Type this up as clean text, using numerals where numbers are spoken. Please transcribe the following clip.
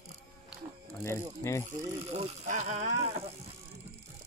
Ni, ni, ni.